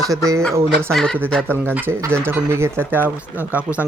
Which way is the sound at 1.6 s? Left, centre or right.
Right.